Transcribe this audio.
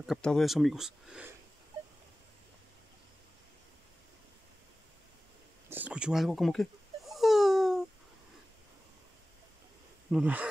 Captado eso, amigos. Se escuchó algo como que... No, no.